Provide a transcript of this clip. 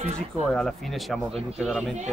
Fisico e alla fine siamo venute veramente.